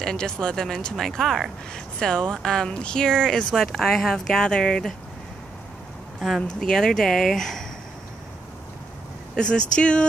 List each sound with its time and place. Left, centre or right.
0.0 s speech: centre
6.4 s speech: centre
9.3 s speech: centre